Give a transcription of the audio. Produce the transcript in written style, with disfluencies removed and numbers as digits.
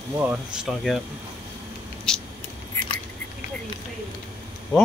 What? Just I get. What?